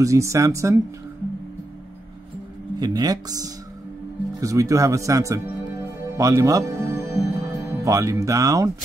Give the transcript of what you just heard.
Choosing Samsung. Hit next, because we do have a Samsung. Volume up, volume down.